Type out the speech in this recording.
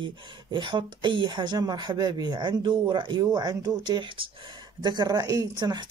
يحط اي حاجة مرحبا به، عنده رايه، عنده تيحت داك الرأي.